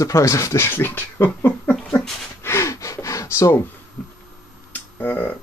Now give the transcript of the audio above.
Surprise of this video. So,